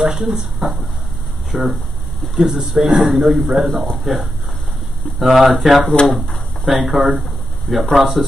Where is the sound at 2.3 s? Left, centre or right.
Centre.